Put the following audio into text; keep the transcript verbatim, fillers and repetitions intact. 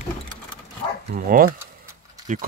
Nu, į